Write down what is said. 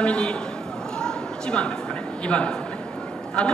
みに1番ですかね、2番ですかね。